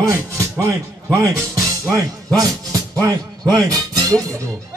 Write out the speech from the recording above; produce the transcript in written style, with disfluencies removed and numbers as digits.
Vai, vai, vai, vai, vai, vai, vai. Não perdoa.